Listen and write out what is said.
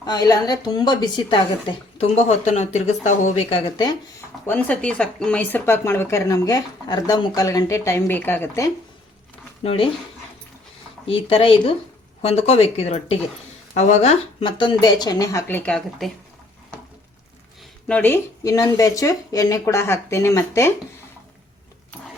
ಇಲ್ಲಾಂದರೆ ತುಂಬ ಬಿಸಿ ತಾಗುತ್ತೆ, ತುಂಬ ಹೊತ್ತು ನಾವು ತಿರುಗಿಸ್ತಾ ಹೋಗಬೇಕಾಗತ್ತೆ. ಒಂದು ಸತಿ ಮೈಸೂರು ಪಾಕ್ ಮಾಡ್ಬೇಕಾದ್ರೆ ನಮಗೆ ಅರ್ಧ ಮುಕ್ಕಾಲು ಗಂಟೆ ಟೈಮ್ ಬೇಕಾಗುತ್ತೆ. ನೋಡಿ, ಈ ಥರ ಇದು ಹೊಂದ್ಕೋಬೇಕು ಇದ್ರೊಟ್ಟಿಗೆ. ಆವಾಗ ಮತ್ತೊಂದು ಬ್ಯಾಚ್ ಎಣ್ಣೆ ಹಾಕಲಿಕ್ಕಾಗುತ್ತೆ. ನೋಡಿ, ಇನ್ನೊಂದು ಬ್ಯಾಚು ಎಣ್ಣೆ ಕೂಡ ಹಾಕ್ತೇನೆ ಮತ್ತೆ.